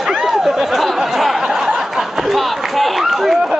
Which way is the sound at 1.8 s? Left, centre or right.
Centre.